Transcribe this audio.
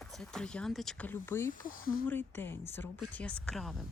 Це трояндочка любий похмурий день зробить яскравим.